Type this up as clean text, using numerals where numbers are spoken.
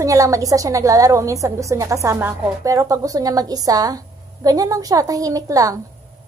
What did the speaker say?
Niya lang mag-isa siya naglalaro, minsan gusto niya kasama ako. Pero pag gusto niya mag-isa, ganyan lang siya, tahimik lang.